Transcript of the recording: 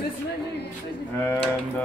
And.